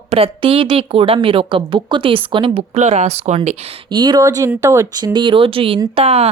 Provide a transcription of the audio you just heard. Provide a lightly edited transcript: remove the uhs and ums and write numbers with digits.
ప్రతీదీ కూడా మీరు ఒక బుక్ తీసుకొని బుక్లో రాసుకోండి. ఈరోజు ఇంత వచ్చింది, ఈరోజు ఇంత.